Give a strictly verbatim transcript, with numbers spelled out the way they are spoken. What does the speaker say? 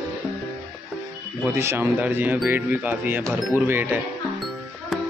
बहुत ही शानदार जिम है, वेट भी काफ़ी है, भरपूर वेट है।